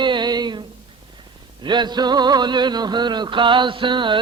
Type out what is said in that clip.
Resulün hırkası.